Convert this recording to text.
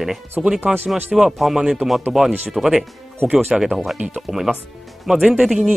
でね、そこに関しましてはパーマネントマットバーニッシュとかで補強してあげた方がいいと思います。全体的に